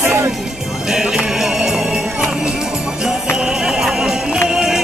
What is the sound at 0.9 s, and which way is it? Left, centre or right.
Jingle bell, centre.